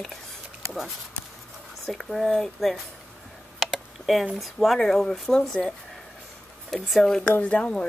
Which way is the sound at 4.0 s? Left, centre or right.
Centre.